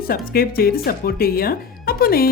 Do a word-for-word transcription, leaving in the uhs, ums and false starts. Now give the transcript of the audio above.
Subscribe ചെയ്ത് support ചെയ്യുക. അപ്പോൾ.